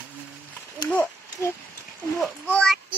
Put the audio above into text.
Ibu, ibu buat.